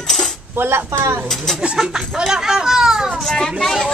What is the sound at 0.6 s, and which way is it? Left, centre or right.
Speech, right.